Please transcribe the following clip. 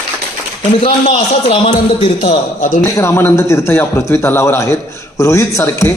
तर मित्रांनो, असाच रामानंद तीर्थ, आधुनिक रामानंद तीर्थ या पृथ्वी तलावर आहेत रोहित सारखे.